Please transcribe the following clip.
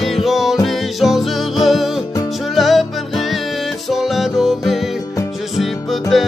Rend les gens heureux, je l'appellerai sans la nommer. Je suis peut-être.